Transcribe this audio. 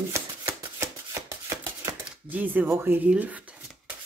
Diese Woche hilft.